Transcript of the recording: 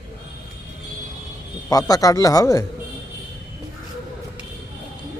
পাতা কাটলে হবে?